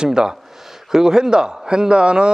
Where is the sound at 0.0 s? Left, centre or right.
Right.